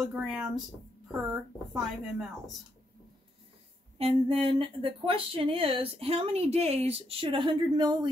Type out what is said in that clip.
Milligrams per 5 mLs. And then the question is, how many days should 100